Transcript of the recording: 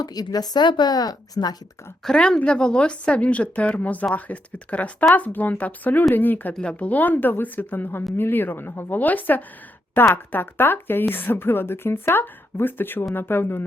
І для себе знахідка. Крем для волосся, він же термозахист від Kerastase, Blond Absolu, лінійка для блонда, висвітленого мілірованого волосся. Так, я її забила до кінця, вистачило, напевно,